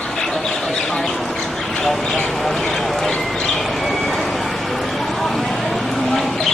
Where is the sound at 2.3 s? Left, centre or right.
Centre.